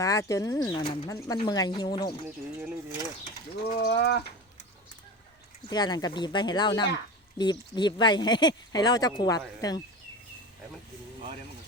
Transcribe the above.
จนอันนั้นมันเมื่อยหิวนม นี่ดีนี่ดี ดู เทื่อนั้นก็บีบไว้ให้เรานำบีบไว้ให้เราจะขวดหนึ่ง ให้มันกิน เดี๋ยวมันก็